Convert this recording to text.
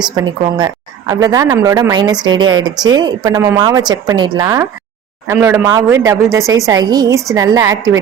Use பண்ணிக்கோங்க. அவ்வளோதான், நம்மளோட மைனஸ் ரெடி ஆயிடுச்சு. இப்போ நம்ம மாவை செக் பண்ணிடலாம். நம்மளோட மாவு double the size ஆகி ஈஸ்ட் நல்லா ஆக்டிவேட்.